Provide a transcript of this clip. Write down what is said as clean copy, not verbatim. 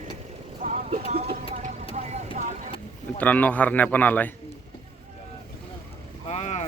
मित्रांनो, हरण्या पण आलाय.